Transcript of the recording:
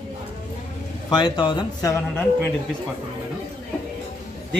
5720 rupees పడుతుంది madam.